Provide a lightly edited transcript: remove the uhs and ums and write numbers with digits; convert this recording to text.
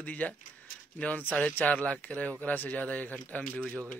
दीजा जौन 4.5 लाख के रहे, ओकरा से ज़्यादा एक घंटा में व्यूज हो गई।